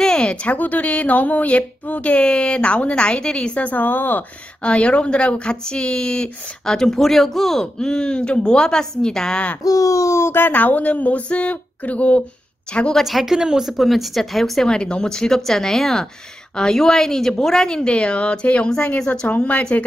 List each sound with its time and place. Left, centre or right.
0.0 s a sound: centre
0.5 s speech: left
4.6 s a woman's voice: left
9.9 s speech: left
10.3 s speech: left
12.9 s a woman's voice: centre; by 19.6 s left